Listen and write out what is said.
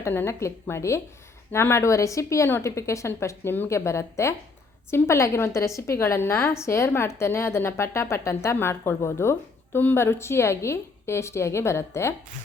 ಬಟನನ್ನು click ಮಾಡಿ. ನಾ ಮಾಡುವ ರೆಸಿಪಿಯ ನೋಟಿಫಿಕೇಷನ್ ಫಸ್ಟ್ ನಿಮಗೆ ಬರುತ್ತೆ. ಸಿಂಪಲ್ ಆಗಿರುವಂಥ ರೆಸಿಪಿಗಳನ್ನು ಶೇರ್ ಮಾಡ್ತೇನೆ, ಅದನ್ನು ಪಟ ಪಟ ಅಂತ ಮಾಡ್ಕೊಳ್ಬೋದು. ತುಂಬ ರುಚಿಯಾಗಿ ಟೇಸ್ಟಿಯಾಗಿ ಬರುತ್ತೆ.